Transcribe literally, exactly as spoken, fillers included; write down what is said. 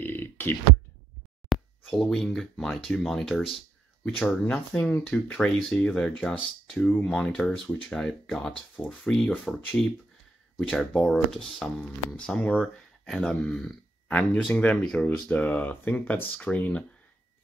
Keyboard. Following my two monitors, which are nothing too crazy, they're just two monitors which I got for free or for cheap, which I borrowed some somewhere, and I'm I'm using them because the ThinkPad screen.